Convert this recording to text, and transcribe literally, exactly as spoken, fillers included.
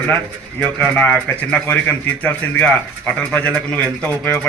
ఈ యొక్క నా యొక్క చిన్న కోరికను తీర్చాల్సిందిగా పట్టణ ప్రజలకు నువ్వు ఎంతో ఉపయోగప.